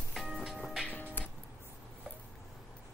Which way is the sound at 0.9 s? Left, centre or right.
Left.